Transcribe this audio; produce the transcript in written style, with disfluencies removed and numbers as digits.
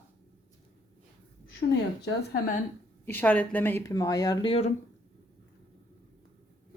Şunu yapacağız. Hemen işaretleme ipimi ayarlıyorum.